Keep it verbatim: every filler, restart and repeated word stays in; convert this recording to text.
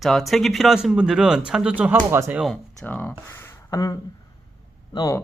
자, 책이 필요하신 분들은 참조 좀 하고 가세요. 자, 한, 어,